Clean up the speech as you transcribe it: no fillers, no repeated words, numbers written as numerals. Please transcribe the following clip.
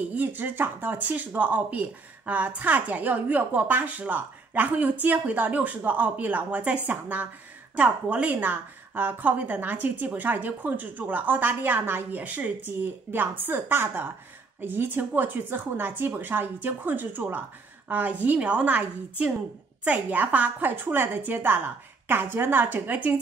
一直涨到70多澳币，啊，差点要越过80了，然后又接回到60多澳币了。我在想呢，像国内呢，COVID-19基本上已经控制住了，澳大利亚呢也是几两次大的疫情过去之后呢，基本上已经控制住了，啊，疫苗呢已经在研发快出来的阶段了，感觉呢整个经。